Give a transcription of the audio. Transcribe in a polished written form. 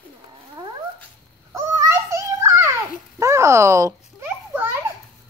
No. Oh, I see one! Oh. There's one.